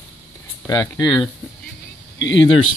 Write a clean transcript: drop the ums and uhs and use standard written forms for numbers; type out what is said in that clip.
Back here, either